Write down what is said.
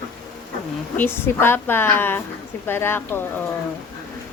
Kiss si Papa, si Barako. Oh.